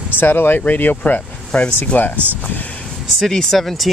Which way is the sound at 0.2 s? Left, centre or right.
Left.